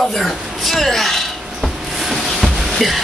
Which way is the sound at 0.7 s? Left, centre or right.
Centre.